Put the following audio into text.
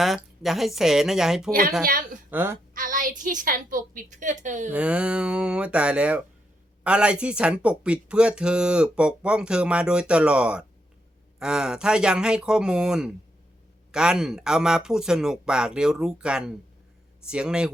อย่าให้แสนะ อย่าให้พูดนะ ย้ำย้ำ เออ อะไรที่ฉันปกปิดเพื่อเธอ เออตายแล้ว อะไรที่ฉันปกปิดเพื่อเธอ ปกป้องเธอมาโดยตลอด ถ้ายังให้ข้อมูลกันเอามาพูดสนุกปากเดี๋ยวรู้กัน เสียงใน